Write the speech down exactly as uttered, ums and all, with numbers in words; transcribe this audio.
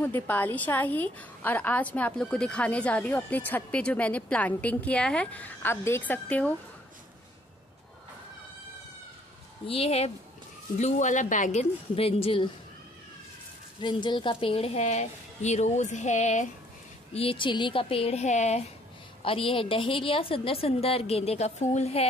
दीपाली शाही और आज मैं आप लोग को दिखाने जा रही हूँ अपनी छत पे जो मैंने प्लांटिंग किया है। आप देख सकते हो, ये है ब्लू वाला बैगन, ब्रिंजल ब्रिंजल का पेड़ है, ये रोज़ है, ये चिली का पेड़ है और ये है डहेलिया, सुंदर सुंदर गेंदे का फूल है।